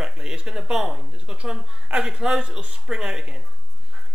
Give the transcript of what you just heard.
It's going to bind. It's going to try and, as you close, it'll spring out again.